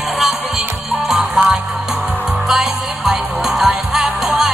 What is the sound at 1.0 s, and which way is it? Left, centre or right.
Music, centre.